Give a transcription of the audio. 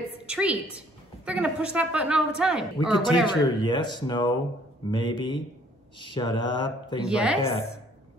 Treat. They're gonna push that button all the time. We could teach her yes, no, maybe, shut up, things like that.